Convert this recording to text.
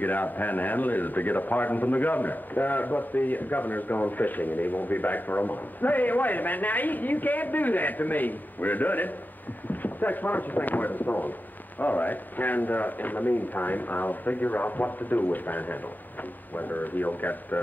Get out Panhandle is to get a pardon from the governor. But the governor's gone fishing, and he won't be back for a month. Hey, wait a minute now. You can't do that to me. We're doing it. Tex, why don't you sing more the song? All right. And in the meantime, I'll figure out what to do with Panhandle. Whether he'll get